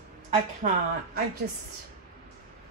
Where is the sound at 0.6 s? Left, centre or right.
Right.